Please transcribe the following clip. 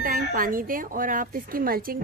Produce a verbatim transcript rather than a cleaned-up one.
Time पानी दें और आप इसकी मल्चिंग।